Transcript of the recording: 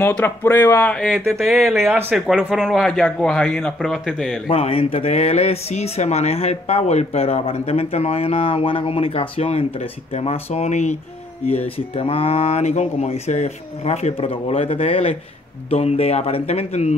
Otras pruebas TTL, hace, ¿cuáles fueron los hallazgos ahí en las pruebas TTL? Bueno, en TTL sí se maneja el power, pero aparentemente no hay una buena comunicación entre el sistema Sony y el sistema Nikon, como dice Rafi, el protocolo de TTL, donde aparentemente